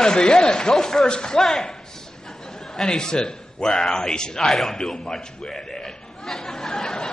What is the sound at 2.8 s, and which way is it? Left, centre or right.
A man's voice, centre.